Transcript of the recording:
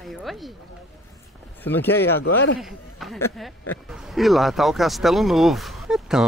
Aí hoje? Você não quer ir agora? E lá tá o Castelo Novo. É tão